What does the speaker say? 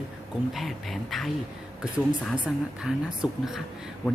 กรมแพทย์แผนไทย กระทรวงสาธารณสุขนะคะวัน